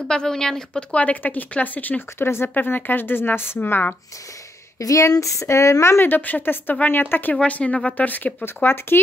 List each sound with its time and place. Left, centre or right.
0.1 s speech: centre
0.9 s speech: left
2.1 s speech: left
4.7 s speech: left
6.0 s speech: left
8.6 s speech: left